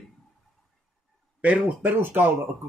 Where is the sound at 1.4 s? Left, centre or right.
Right.